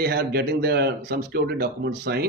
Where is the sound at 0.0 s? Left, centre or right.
Right.